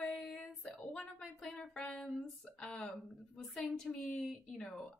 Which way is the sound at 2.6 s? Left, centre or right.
Centre.